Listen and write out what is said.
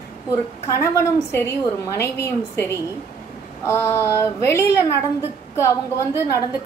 ஒரு கணவனும் சரி ஒரு மனைவியும் சரி, வெளியில் நடந்துக்க அவங்க வந்து நடந்து.